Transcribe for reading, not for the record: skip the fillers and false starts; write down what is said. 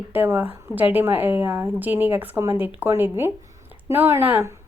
ಹಿಟ್ಟು ಜರಡಿ ಜೀನಿಗೆ ಹಾಕ್ಸ್ಕೊಂಬಂದು ಇಟ್ಕೊಂಡಿದ್ವಿ. ನೋಡೋಣ.